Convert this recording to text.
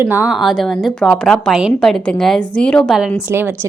நான் அதை வந்து ப்ராப்பராக பயன்படுத்துங்க. ஜீரோ பேலன்ஸ்லேயே வச்சு.